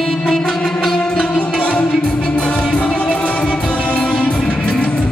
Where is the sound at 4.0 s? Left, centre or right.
Centre.